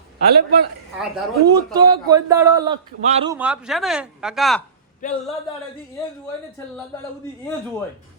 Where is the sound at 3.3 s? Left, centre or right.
Centre.